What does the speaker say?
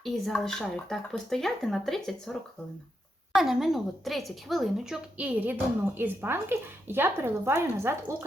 І залишаю так постояти на 30-40 хвилин. У мене минуло 30 хвилиночок, і рідину із банки я переливаю назад у